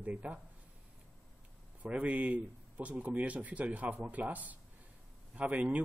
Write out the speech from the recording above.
Data. For every possible combination of features, you have one class. You have a new